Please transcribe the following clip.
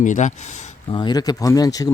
이렇게 보면 지금.